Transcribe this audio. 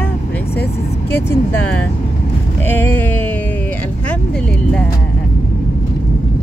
Princess is getting down. Hey, Alhamdulillah.